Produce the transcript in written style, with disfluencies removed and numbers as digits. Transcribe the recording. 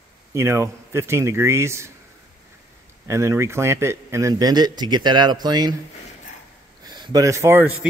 you know, 15 degrees and then reclamp it and then bend it to get that out of plane. But as far as